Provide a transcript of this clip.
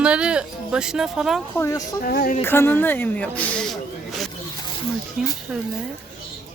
Bunları başına falan koyuyorsun. Kanını emiyor. Bakayım şöyle.